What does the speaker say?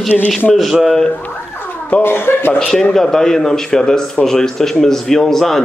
Widzieliśmy, że ta księga daje nam świadectwo, że jesteśmy związani.